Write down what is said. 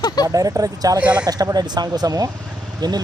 మా డైరెక్టర్ అయితే చాలా చాలా కష్టపడ్డాడు ఈ సాంగ్ కోసము. ఎన్ని.